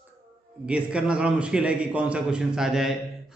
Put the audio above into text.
Guess करना थोड़ा मुश्किल है कि कौन सा क्वेश्चन आ जाए।